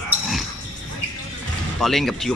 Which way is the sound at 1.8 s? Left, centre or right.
Centre.